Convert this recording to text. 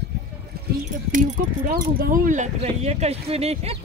PU को पूरा हुबहू लग रही है कश्मीरी।